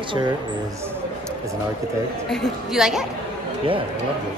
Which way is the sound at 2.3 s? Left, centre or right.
Centre.